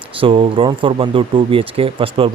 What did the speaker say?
So ground floor ಬಂದು 2 BHK, first floor.